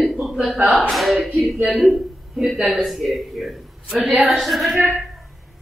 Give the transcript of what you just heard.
Mutlaka kilitlerinin kilitlenmesi gerekiyor. Önce yanaştıracak.